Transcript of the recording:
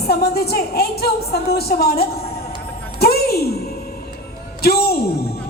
സംബന്ധിച്ച് ഏറ്റവും സന്തോഷമാണ്. 3 2.